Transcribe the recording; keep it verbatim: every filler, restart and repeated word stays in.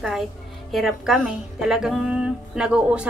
Kahit hirap kami, talagang nag-uusap.